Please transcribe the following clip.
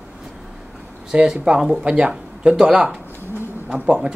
Saya simpan rambut panjang. Contohlah. Nampak macam